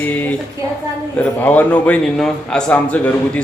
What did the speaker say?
तर भावांनो, बहिणींनो, असं आमचं घरगुती.